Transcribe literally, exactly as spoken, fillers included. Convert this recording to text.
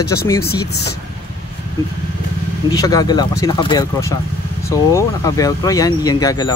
Adjust mo yung seats. Hindi siya gagalaw kasi naka-velcro siya. So, naka-velcro yan, hindi yan gagalaw.